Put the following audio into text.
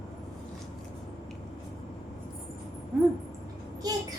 কে।